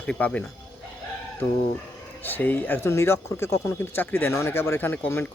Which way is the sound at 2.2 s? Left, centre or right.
Left.